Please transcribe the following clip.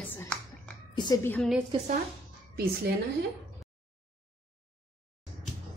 इसे भी हमने इसके साथ पीस लेना है।